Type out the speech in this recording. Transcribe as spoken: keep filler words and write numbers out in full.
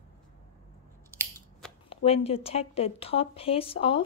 When you take the top piece off,